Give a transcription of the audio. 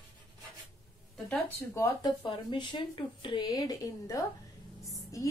The Dutch got the permission to trade in the